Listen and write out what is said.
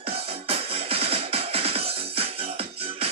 (no speech)